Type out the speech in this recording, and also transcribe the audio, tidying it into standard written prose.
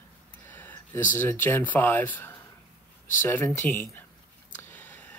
This is a Gen 5 17.